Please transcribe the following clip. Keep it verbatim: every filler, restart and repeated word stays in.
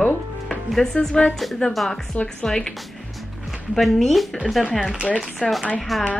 This is what the box looks like beneath the pamphlet. So I have